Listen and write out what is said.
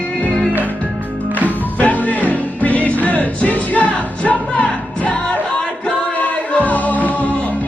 패밀리 비즈는 침시가 정말 잘할 거예요.